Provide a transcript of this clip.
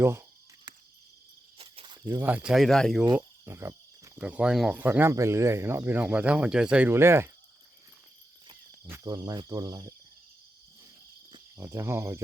ถือว่าใช้ได้อยู่นะครับ ก็ค่อยงอกค่อยงามไปเรื่อยเนาะพี่น้อง ว่าถ้าเอาใจใส่ดูแล ต้นไม้ต้นไร ว่าถ้าเอาใจ